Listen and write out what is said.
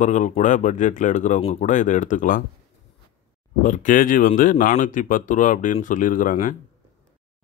கூட பட்ஜெட்டில் எடுக்கிறவங்க கூட இதை எடுத்துக்கலாம். பர் கேஜி வந்து 410 ரூபா அப்படின்னு சொல்லியிருக்கிறாங்க.